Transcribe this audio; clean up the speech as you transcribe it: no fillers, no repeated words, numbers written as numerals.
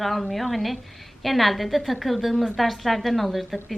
Almıyor. Hani genelde de takıldığımız derslerden alırdık biz.